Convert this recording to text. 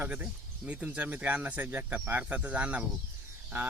स्वागत आहे. मी तुमचा मित्र अण्णासाहेब जगताप, अर्थातच अण्णा भाऊ.